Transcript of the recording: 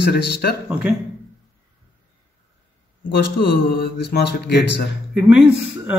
Resistor. Okay. Goes to this MOSFET gate, sir. It means